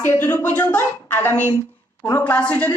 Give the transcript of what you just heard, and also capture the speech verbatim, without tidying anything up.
এতটুকু পর্যন্তই। আগামী কোনো ক্লাসে যদি।